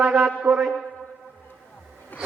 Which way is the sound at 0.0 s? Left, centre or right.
Right.